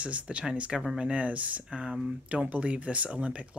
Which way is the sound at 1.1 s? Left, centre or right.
Right.